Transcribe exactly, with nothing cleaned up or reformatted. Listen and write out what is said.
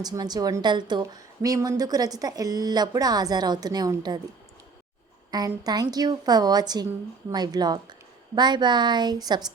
మంచి మంచి వంటలతో మీ ముందుకు రచిత ఎల్లప్పుడూ హాజరవుతూనే ఉంటుంది. And thank you for watching my vlog. Bye bye. Subscribe.